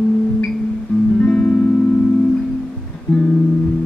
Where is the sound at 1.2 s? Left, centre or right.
Left.